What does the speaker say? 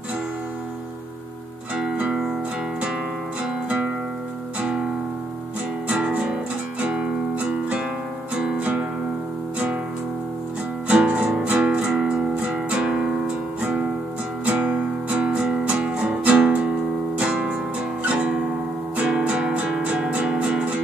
(no speech)